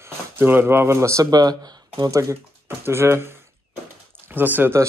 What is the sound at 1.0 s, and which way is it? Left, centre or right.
Speech, right.